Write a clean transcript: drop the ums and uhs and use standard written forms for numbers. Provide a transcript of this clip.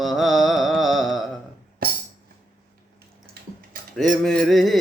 প্রেমের।